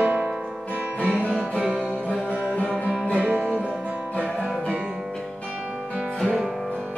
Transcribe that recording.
Wir geben und nehmen, der Weg führt.